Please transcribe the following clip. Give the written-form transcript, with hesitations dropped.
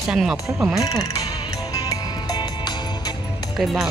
Xanh mọc rất là mát à. Cây bầu.